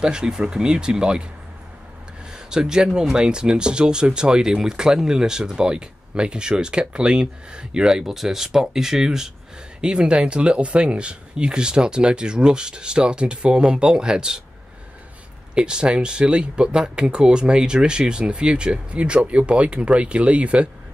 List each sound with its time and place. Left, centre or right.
0.0 s speech: centre
2.3 s speech: centre
15.5 s speech: centre